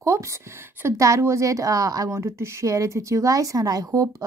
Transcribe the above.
So that was it. I wanted to share it with you guys, and I hope